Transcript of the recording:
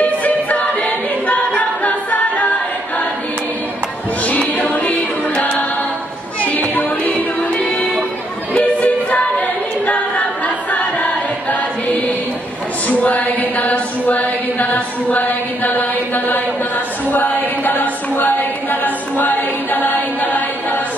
Bizitzaren indarra plazara ekarri, xirulirula, xiruliruli, bizitzaren indarra plazara ekarri. Sua egin dala, sua egin dala, sua egin dala, egin dala, egin dala, sua egin dala, sua egin dala, sua egin dala, egin dala, egin dala.